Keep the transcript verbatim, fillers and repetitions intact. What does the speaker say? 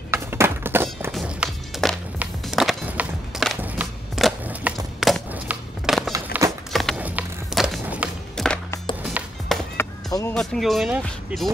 방금 같은 경우에는 이 노